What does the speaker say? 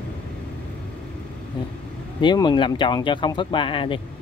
Nếu mình làm tròn cho 0,3A đi.